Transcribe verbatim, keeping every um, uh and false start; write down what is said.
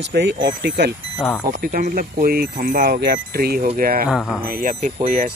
इस पे ही ऑप्टिकल, हाँ। ऑप्टिकल मतलब कोई खंभा हो गया, ट्री हो गया, हाँ, हाँ। या फिर कोई ऐसा।